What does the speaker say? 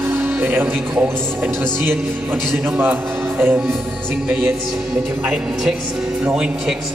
Irgendwie groß interessiert. Und diese Nummer singen wir jetzt mit dem alten Text, neuen Text.